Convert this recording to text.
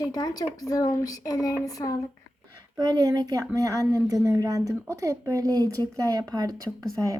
Gerçekten çok güzel olmuş. Ellerine sağlık. Böyle yemek yapmayı annemden öğrendim. O da hep böyle yiyecekler yapardı. Çok güzel.